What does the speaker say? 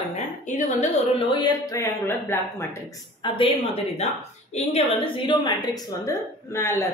இது வந்து ஒரு lower triangular black matrix. அதே மாதிரி தான் இங்கே வந்து ஜீரோ மேட்ரிக்ஸ் வந்து மேலே.